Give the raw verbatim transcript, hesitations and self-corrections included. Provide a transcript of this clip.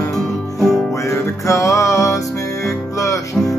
Where the cosmic blush.